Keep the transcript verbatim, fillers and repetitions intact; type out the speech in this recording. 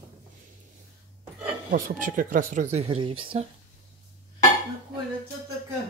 О, супчик якраз розігрівся. Ну, Коля, це таке.